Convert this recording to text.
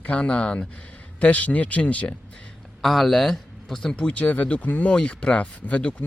Kanaan. Też nie czyńcie, ale postępujcie według moich praw, według